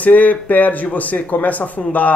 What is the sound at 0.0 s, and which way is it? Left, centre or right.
Speech, left.